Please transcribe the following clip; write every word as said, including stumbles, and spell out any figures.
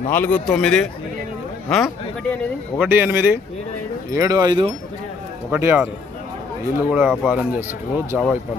నాలుగు తొమ్మిది ఒకటి ఎనిమిది ఏడు ఐదు ఒకటి ఆరు. వీళ్ళు కూడా వ్యాపారం చేస్తుంటారు జావాయి పనులు.